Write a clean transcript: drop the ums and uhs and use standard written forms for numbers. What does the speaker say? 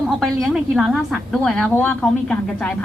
เอาไปเลี้ยงในกีฬาล่าสัตว์ด้วยนะ เพราะว่าเขามีการกระจาย